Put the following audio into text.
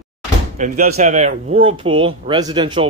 And it does have a Whirlpool residential